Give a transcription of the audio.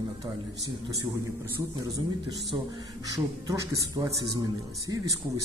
Наталії, всім, хто сьогодні присутній, розуміти, що трошки ситуація змінилася. Є військовий.